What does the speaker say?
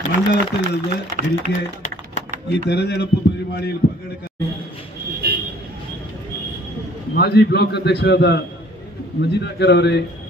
മണ്ഡലത്തിൽ നിന്ന് എനിക്ക് ഈ തെരഞ്ഞെടുപ്പ് പരിപാടിയിൽ പങ്കെടുക്കാൻ ಮಾಜಿ ಬ್ಲಾಕ್ ಅಧ್ಯಕ್ಷರಾದ ಮಜೀದಾಕರ್ ಅವರೇ.